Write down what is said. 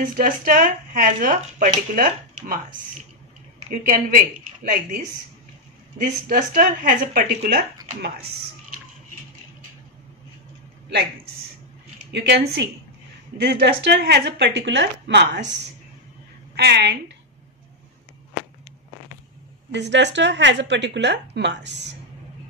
This duster has a particular mass. You can weigh like this. This duster has a particular mass like this. You can see this duster has a particular mass and this duster has a particular mass.